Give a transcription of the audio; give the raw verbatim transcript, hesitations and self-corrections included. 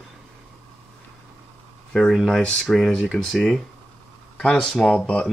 Very nice screen, as you can see. Kind of small button.